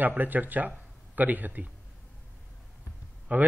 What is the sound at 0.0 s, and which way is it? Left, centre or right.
A man's voice, right.